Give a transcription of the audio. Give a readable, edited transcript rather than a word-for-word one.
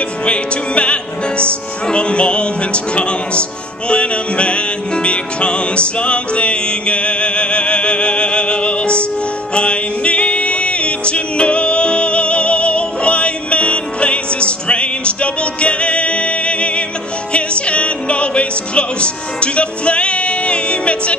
Way to madness. A moment comes when a man becomes something else. I need to know why man plays a strange double game. His hand always close to the flame. It's a